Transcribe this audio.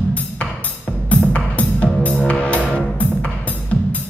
(no speech)